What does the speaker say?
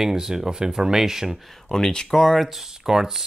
Things of information on each card. Cards.